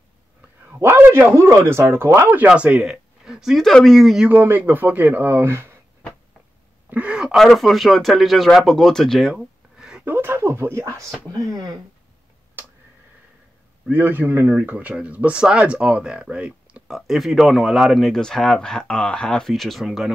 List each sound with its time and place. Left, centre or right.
0.7 s a man's voice: right
2.3 s speech: centre
4.3 s speech: right
6.9 s a sound: centre
7.3 s speech: centre
9.3 s a sound: centre
10.0 s speech: right
11.5 s speech: right
13.8 s speech: right; by 20.1 s centre